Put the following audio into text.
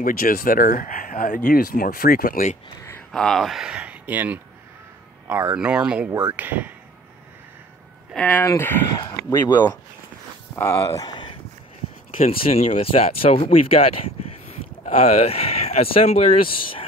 Languages that are used more frequently in our normal work. And we will continue with that. So we've got assemblers.